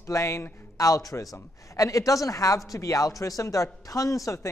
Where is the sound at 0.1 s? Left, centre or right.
Left.